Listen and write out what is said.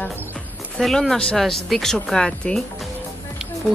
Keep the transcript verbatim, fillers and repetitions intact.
Θέλω να σας δείξω κάτι που